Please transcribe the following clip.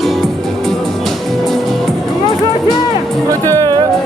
용광수 화이팅! 화이팅!